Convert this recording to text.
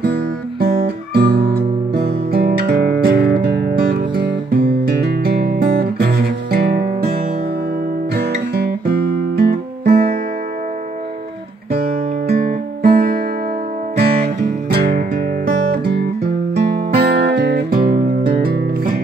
(no speech)